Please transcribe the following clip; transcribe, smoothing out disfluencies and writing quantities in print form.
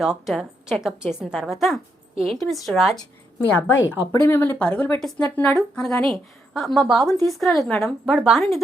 Doctor checkup చేసిన తర్వాత, ఏంటి మిస్టర్ రాజ్, మీ అబ్బాయి అప్పుడే మిమ్మల్ని పరుగులు పెట్టిస్తున్నట్టున్నాడు అనగానే, మా బాబుని తీసుకురాలేదు మేడం, వాడు బాగానే.